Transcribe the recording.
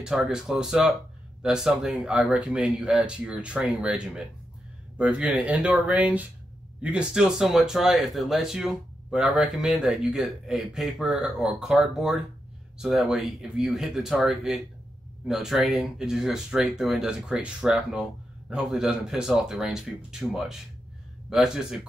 Targets close up, that's something I recommend you add to your training regimen. But if you're in an indoor range, you can still somewhat try if they let you, but I recommend that you get a paper or cardboard so that way if you hit the target, training, it just goes straight through and doesn't create shrapnel, and hopefully it doesn't piss off the range people too much. But that's just a